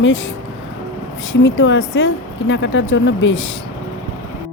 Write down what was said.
সীমিত আছে, কেনাকাটার জন্য বেশ।